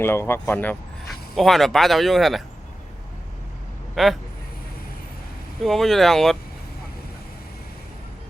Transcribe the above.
เราก็พักผ่อนครับบ่ผ่อนแบบป้าจะมายุ่งท่านน่ะ ฮะ คือว่าไม่อยู่ในห้องรถ